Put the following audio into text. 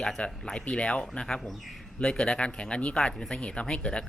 อาจจะหลายปีแล้วนะครับผมเลยเกิดอาการแข็งอันนี้ก็อาจจะเป็นสาเหตุทำให้เกิด